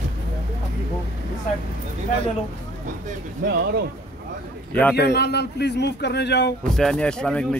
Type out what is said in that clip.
मैं आ रहा हूँ। यहाँ पे नाल नाल प्लीज मूव करने जाओ। हुसैनिया इस्लामिक।